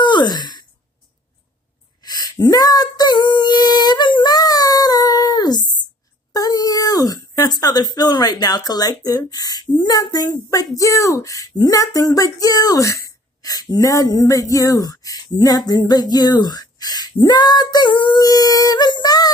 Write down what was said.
Nothing even matters but you. That's how they're feeling right now, collective. Nothing but you. Nothing but you. Nothing but you. Nothing but you. Nothing even